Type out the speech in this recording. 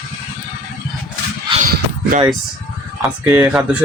Guys, আজকে একাদশী।